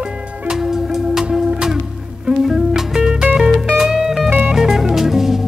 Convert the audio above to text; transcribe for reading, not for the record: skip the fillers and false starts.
(no speech)